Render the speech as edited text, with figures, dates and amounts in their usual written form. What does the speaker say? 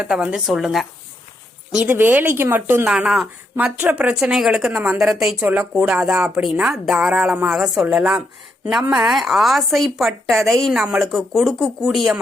வந்து சொல்லுங்க. இது வேலைக்கு மட்டும்தானா, மற்ற பிரச்சனைகளுக்கு இந்த மந்திரத்தை சொல்லக்கூடாதா அப்படின்னா தாராளமாக சொல்லலாம். நம்ம ஆசைப்பட்டதை நம்மளுக்கு கொடுக்கக்கூடிய.